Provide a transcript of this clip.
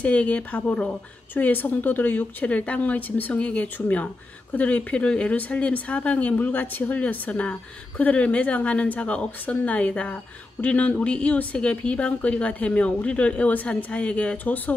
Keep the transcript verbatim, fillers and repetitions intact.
새에게 밥으로 주의 성도들의 육체를 땅의 짐승에게 주며 그들의 피를 예루살렘 사방에 물같이 흘렸으나 그들을 매장하는 자가 없었나이다. 우리는 우리 이웃에게 비방거리가 되며 우리를 에워싼 자에게 조소.